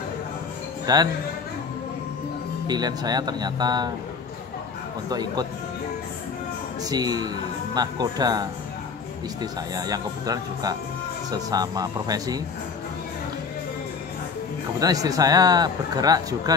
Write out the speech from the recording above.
Dan pilihan saya ternyata untuk ikut si nahkoda istri saya yang kebetulan juga sesama profesi. Kebetulan istri saya bergerak juga